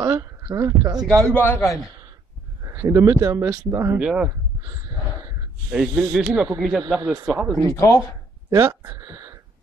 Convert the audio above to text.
Ja, krass. Ist egal, überall rein. In der Mitte am besten da. Ja. Ich will nicht mal gucken, nicht, dass nachher das zu hart ist. Bin ich drauf? Ja.